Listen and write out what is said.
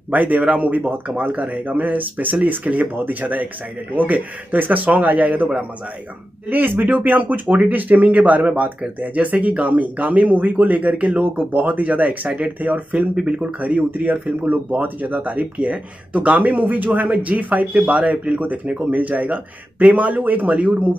भाई देवरा मूवी बहुत कमाल का रहेगा, मैं स्पेशली इसके लिए बहुत ही ज़्यादा एक्साइटेड हूँ। ओके, तो इसका सॉन्ग आ जाएगा तो बड़ा मजा आएगा। चलिए इस वीडियो पे हम कुछ OTT streaming के बारे में बात करते हैं, जैसे कि गामी मूवी को लेकर के लोग बहुत ही ज़्यादा एक्साइटेड थे और फिल्म भी बिल्कुल खरी उतरी और फिल्म को लोग बहुत ही ज़्यादा तारीफ किए हैं। तो गामी मूवी जो है हमें ZEE5 पे 12 अप्रैल को देखने को मिल जाएगा। प्रेमालू एक मलीवुड मूवी।